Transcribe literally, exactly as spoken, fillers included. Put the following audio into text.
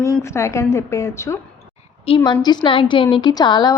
Evening snack అని చెప్పేయచ్చు. ఈ మంచి స్నాక్ చేయడానికి చాలా.